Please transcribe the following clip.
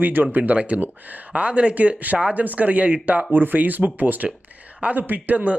V John പിന്തുണയ്ക്കുന്നു. ആ നിലയ്ക്ക് ഷാജൻ സ്കറിയ ഇട്ട ഒരു ഫേസ്ബുക്ക് പോസ്റ്റ് അത് പിറ്റെന്ന്